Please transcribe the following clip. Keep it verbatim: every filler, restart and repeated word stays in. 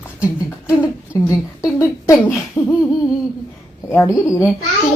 ตึงตึงตึงตึงตึงตึงตึงตึง เอวดีดีเลย